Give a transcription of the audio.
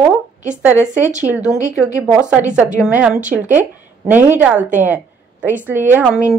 किस तरह से छील दूंगी, क्योंकि बहुत सारी सब्जियों में हम छिलके नहीं डालते हैं, तो इसलिए हम इन।